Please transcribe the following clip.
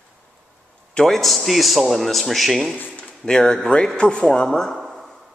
Deutz diesel in this machine. They are a great performer.